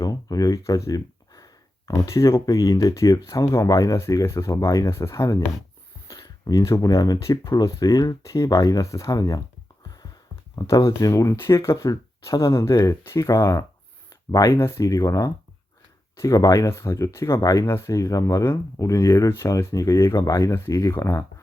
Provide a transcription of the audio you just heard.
그럼 여기까지 t제곱 빼기 2인데 뒤에 상수항 마이너스 2가 있어서 마이너스 4는 0. 인수분해하면 t 플러스 1, t 마이너스 4는 0. 따라서 지금 우리는 t의 값을 찾았는데 t가 마이너스 1이거나 t가 마이너스 4죠. t가 마이너스 1이란 말은 우리는 얘를 치환했으니까 얘가 마이너스 1이거나.